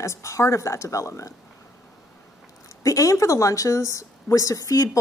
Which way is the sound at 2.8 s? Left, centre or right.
Left.